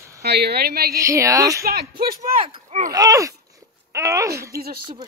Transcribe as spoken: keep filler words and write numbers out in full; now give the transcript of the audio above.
Are you ready, Maggie? Yeah. Push back, push back. Ugh. Ugh. These are super.